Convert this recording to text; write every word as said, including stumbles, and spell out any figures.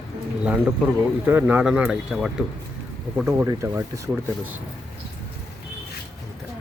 లండు పురుగు ఇటు నాడ నాడ ఇట్లా పట్టు, ఒకటి ఒకటి ఇట్లా పట్టి చూడు, తెలుస్తుంది అంతే.